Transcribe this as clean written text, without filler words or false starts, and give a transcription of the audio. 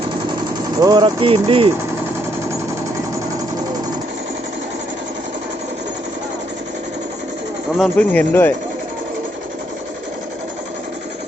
โอ้ร็อกกี้อินดี้ น้องนนท์เพิ่งเห็นด้วย